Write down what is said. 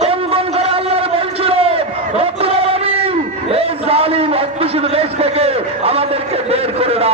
ক্রন্দন করে আল্লাহ বলছিল, রব্বুল আলামিন, এই জালিম অধ্যুষিত দেশ থেকে আমাদেরকে বের করে দাও।